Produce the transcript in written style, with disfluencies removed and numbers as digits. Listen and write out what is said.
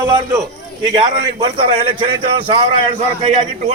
ಬಾರ್ದು. ಈಗ ಯಾರ ಬರ್ತಾರ ಎಲೆಕ್ಷನ್ ಐತೆ, 1000 2000 ಕೈಯಾಗಿಟ್ಟು.